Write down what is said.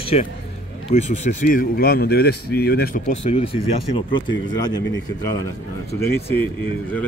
Koji su se svi, uglavnom 90 i nešto posto ljudi se izjasnilo protiv izgradnje mini centrala na Studenici i žele.